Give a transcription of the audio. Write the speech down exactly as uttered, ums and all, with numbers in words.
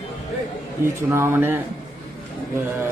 ಈ ಚುನಾವಣೆ. ಆ,